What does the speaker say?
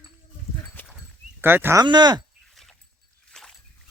काय थांब ना.